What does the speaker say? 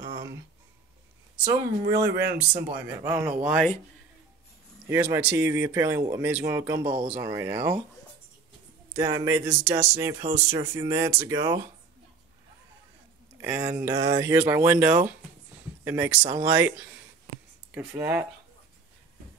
Some really random symbol I made up. I don't know why. Here's my TV. Apparently Amazing World of Gumball is on right now. Then I made this Destiny poster a few minutes ago. And here's my window. It makes sunlight. Good for that.